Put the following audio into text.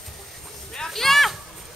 Ja!